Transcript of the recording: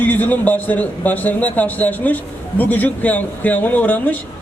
Yüzyılın başlarında karşılaşmış, bu gücün kıyamına uğramış.